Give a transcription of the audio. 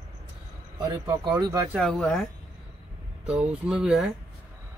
और ये पकौड़ी बचा हुआ है तो उसमें भी है।